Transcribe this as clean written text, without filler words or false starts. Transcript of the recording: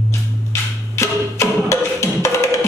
(no speech)